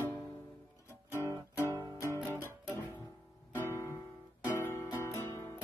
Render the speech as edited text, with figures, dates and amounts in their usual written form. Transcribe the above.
(no speech)